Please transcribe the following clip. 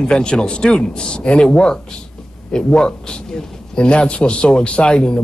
Conventional students. And it works. It works. And that's what's so exciting.